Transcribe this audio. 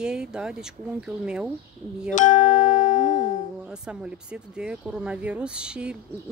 Ei, da, deci cu unchiul meu, el nu s-a molipsit de coronavirus și